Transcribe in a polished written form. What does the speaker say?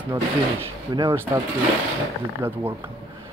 Not finished. We never start that work.